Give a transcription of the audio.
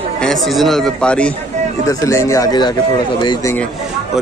हैं सीजनल व्यापारी, इधर से लेंगे, आगे जाके थोड़ा सा बेच देंगे। और।